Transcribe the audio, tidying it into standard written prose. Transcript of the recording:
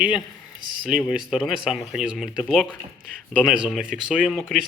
І з лівої сторони сам механізм мультиблок. Донизу ми фіксуємо крісло.